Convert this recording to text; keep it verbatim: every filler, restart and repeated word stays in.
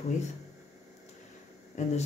With. And there's